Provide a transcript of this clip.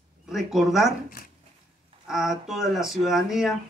Recordar a toda la ciudadanía.